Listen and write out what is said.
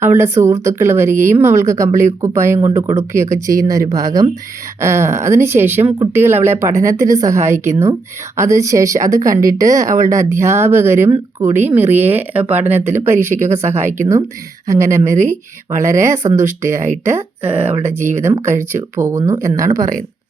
അവളുടെ സുഹൃത്തുക്കൾ വരികയും അവൾക്ക് കമ്പിളി കുപ്പായം കൊണ്ട് കൊടുക്കുകയൊക്കെ ചെയ്യുന്ന ഒരു ഭാഗം. അതിനുശേഷം കുട്ടികൾ അവളെ പഠനത്തിന് സഹായിക്കുന്നു. അതിനുശേഷം അത് കണ്ടിട്ട് അവളുടെ അധ്യാപകരും കൂടി മിറിയെ പഠനത്തിലും പരീക്ഷയ്ക്കൊക്കെ സഹായിക്കുന്നു. അങ്ങനെ മിറി വളരെ സന്തുഷ്ടയായിട്ട് അവളുടെ ജീവിതം കഴിച്ചു പോകുന്നു എന്നാണ് പറയുന്നത്.